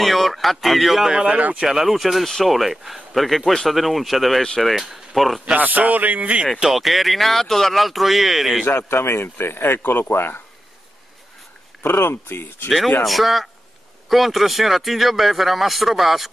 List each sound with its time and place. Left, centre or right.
0.0 s a man's voice: centre
1.1 s speech: right
1.7 s a man's voice: centre
5.6 s speech: right
6.6 s a man's voice: centre
8.7 s speech: left
11.8 s speech: left
13.0 s a man's voice: centre